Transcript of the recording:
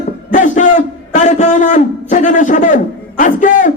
দেশনায়ক তারেক রহমান সেখানে সবল। আজকে।